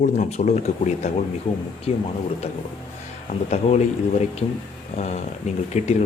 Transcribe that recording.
இப்பொழுது நாம் சொல்லவிருக்கக்கூடிய தகவல் மிகவும் முக்கியமான ஒரு தகவல். அந்த தகவலை இதுவரைக்கும் நீங்கள் கேட்டீர்கள்.